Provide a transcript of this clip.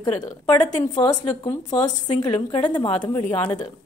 படத்தின் first லுக்கும் first சிங்கிளும் கடந்த மாதம் வெளியானது.